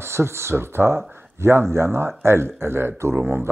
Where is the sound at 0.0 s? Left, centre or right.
Right.